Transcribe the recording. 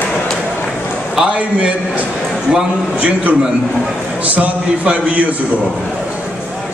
I met one gentleman 35 years ago.